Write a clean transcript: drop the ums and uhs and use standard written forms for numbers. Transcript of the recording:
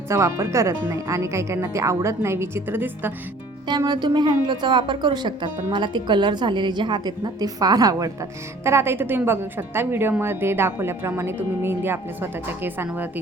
वापर करत नाही आणि काही काहींना ते आवडत नाही, विचित्र दिसतं, त्यामुळे तुम्ही हँडग्लोव्हचा वापर करू शकतात. पण मला ते कलर झालेले जे हात आहेत ना, ते फार आवडतात. तर आता इथे तुम्ही बघू शकता, व्हिडिओमध्ये दाखवल्याप्रमाणे तुम्ही मेहंदी आपल्या स्वतःच्या केसांवरती.